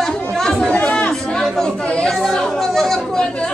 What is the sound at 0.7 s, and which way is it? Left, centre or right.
Chatter, left.